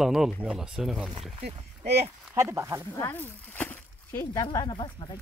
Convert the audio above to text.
Lan oğlum yalan seni kandırıyor. Neye? Hadi bakalım. Var mı? Şeyin dallarına basmadan.